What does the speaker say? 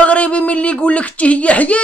المغربي ملي يقول لك هي حياة.